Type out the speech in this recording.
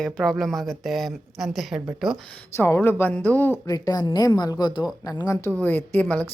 Problem ಆಗುತ್ತೆ ಅಂತ ಹೇಳಿಬಿಟ್ಟು. ಸೊ ಅವಳು ಬಂದು ರಿಟರ್ನ್ನೇ ಮಲಗೋದು. ನನಗಂತೂ ಎತ್ತಿ.